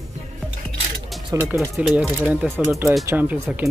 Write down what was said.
Solo que el estilo ya es diferente, solo trae Champions aquí.